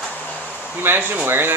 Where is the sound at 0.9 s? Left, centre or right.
Right.